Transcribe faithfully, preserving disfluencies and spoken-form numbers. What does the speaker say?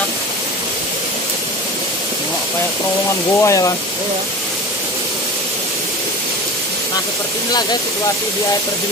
Nggak kayak terowongan goa ya kan? Iya. Nah, seperti inilah guys situasi di air terjun.